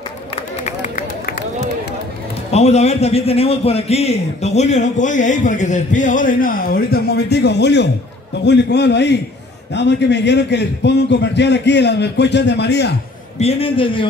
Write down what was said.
Vamos a ver, también tenemos por aquí, don Julio, no cuelgue ahí para que se despida ahora, ahorita un momentico, don Julio, cógalo ahí. Nada más que me dijeron que les ponga un comercial aquí de las melcochas de María. Vienen desde